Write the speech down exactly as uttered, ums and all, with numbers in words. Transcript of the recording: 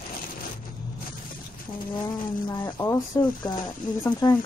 And then I also got, because I'm trying.